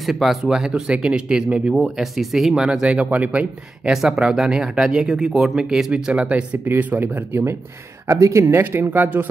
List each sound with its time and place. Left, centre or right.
0.0 s speech: centre; by 3.4 s right
3.8 s speech: centre
6.6 s speech: right
8.1 s speech: right